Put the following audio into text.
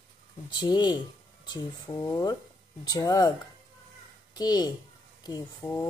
J, J for jug. K, K for